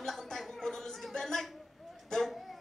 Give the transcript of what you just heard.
ኣምላኽ እንታይ ክንኮነሉ ዝግበአና እዩ? ደው።